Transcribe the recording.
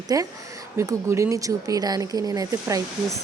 అయితే మీకు గుడిని చూపించడానికి నేనైతే ప్రయత్నిస్తాను.